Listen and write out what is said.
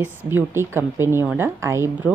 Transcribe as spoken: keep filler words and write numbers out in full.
S beauty கம்பெனியோட eyebrow.